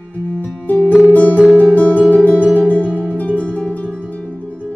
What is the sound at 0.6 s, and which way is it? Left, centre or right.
Music, left.